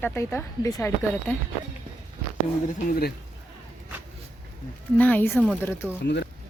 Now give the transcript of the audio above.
आता इथं डिसाईड करत आहे. समुद्र, समुद्र. नाही, समुद्र तो. समुद्र.